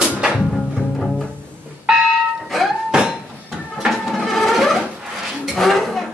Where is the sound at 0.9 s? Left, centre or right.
Centre.